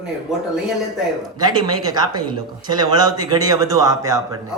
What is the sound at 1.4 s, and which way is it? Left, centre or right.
Speech, centre.